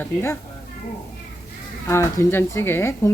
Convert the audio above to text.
아, 된장찌개.